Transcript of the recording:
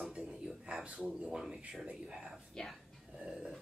Something that you absolutely want to make sure that you have. Yeah.